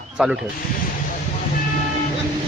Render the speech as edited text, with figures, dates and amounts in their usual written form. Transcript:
चालू ठेव.